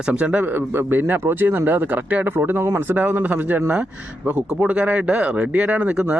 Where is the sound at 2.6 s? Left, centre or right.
Right.